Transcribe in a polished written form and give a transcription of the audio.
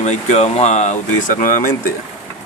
Que vamos a utilizar nuevamente.